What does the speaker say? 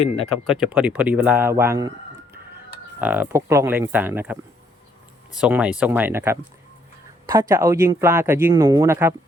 นะครับ ก็จะพอดีพอดีเวลาวาง พวกกล้องแรงต่างนะครับ ทรงใหม่ทรงใหม่นะครับ ถ้าจะเอายิงปลากับยิงหนูนะครับ